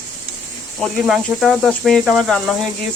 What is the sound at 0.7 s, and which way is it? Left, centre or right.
Speech, centre.